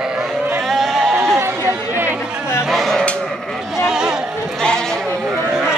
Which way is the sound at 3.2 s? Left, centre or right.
Centre.